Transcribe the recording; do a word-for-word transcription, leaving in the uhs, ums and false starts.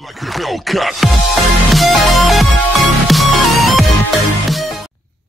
Like a Hellcat.